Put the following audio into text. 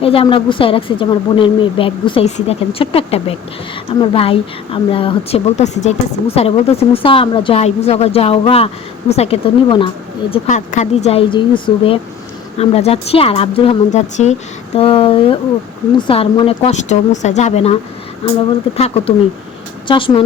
এই যে আমরা গুছাই রাখছি, যে আমার বোনের মেয়ে ব্যাগ গুছাইছি, দেখেন ছোট্ট একটা ব্যাগ। আমার ভাই আমরা হচ্ছে বলতেছি যাইতেছি, মুসারে বলতেছি মুসা আমরা যাই, মুসা কয় যাও গা, মুসাকে তো নিব না। এই যে খাদিজা, এই যে ইউসুফে আমরা যাচ্ছি আর আব্দুর রহমান যাচ্ছি। তো মুসার মনে কষ্ট, মুসা যাবে না। আমরা বলতে থাকো তুমি, চশমা।